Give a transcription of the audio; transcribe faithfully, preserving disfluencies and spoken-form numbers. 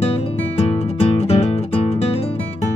(no speech)